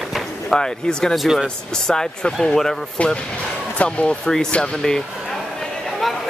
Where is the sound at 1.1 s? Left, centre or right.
Centre.